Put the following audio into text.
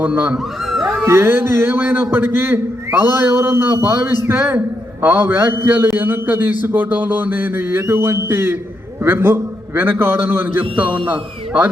ఉన్నాను. ఏది ఏమైనప్పటికీ అలా ఎవరన్నా భావిస్తే ఆ వ్యాఖ్యలు వెనక్కి తీసుకోవటంలో నేను ఎటువంటి వెనకాడను అని చెప్తా ఉన్నా.